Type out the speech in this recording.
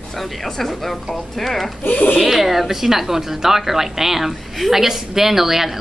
Somebody else has a little cold too. Yeah, but she's not going to the doctor like damn. I guess then though they had.